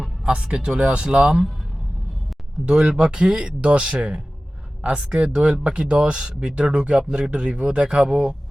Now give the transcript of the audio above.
আজকে চলে আসলাম দোয়েল পাখি 10-এ। আজকে দোয়েল পাখি 10 ভিতরে ঢুকে আপনাদের একটু রিভিউ দেখাবো।